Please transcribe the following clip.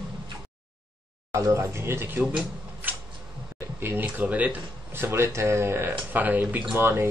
Allora aggiungete Kyubi, il nick lo vedete. Se volete fare il big money.